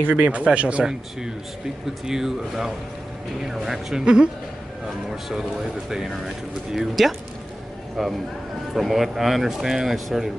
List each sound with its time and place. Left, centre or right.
0.0 s speech: right
2.0 s speech: centre
4.0 s speech: centre
5.9 s speech: centre